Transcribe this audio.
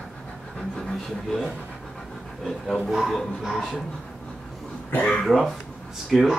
Inflammation here, at elbow here, inflammation. Dandruff, scale.